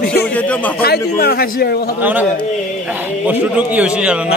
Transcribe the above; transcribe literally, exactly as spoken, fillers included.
বস্তুটো কি হৈছে জানা?